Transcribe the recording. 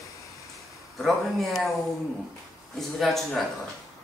Problem je u izvođaču radova.